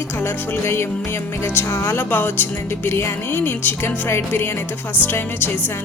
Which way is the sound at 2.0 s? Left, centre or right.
Left.